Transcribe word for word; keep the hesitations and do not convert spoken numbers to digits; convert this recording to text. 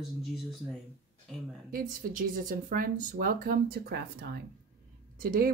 In Jesus' name, amen. Kids for Jesus and Friends, welcome to Craft Time. Today